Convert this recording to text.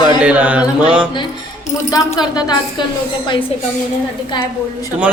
काढलेला आहे. मग? मला माहित नाही. मुद्दाम करतात आजकाल लोक पैसे कमवण्यासाठी, काय बोलू शकत. तुम्हाला.